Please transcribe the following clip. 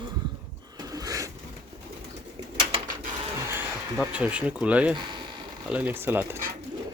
Babcia już nie kuleje, ale nie chce latać.